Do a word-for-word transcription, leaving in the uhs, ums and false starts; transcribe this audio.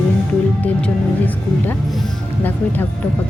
টুয়েলভদের জন্য যে স্কুলটা। দেখো এই ঠাকুরটা কত।